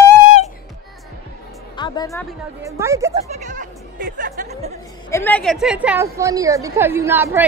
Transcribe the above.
I better not be no damn. Why you get the fuck out of my face? It make it 10 times funnier because you not pregnant.